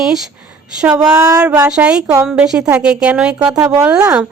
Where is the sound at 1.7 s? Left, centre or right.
Centre.